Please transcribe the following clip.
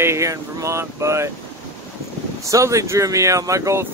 Here in Vermont, but something drew me out. My gold.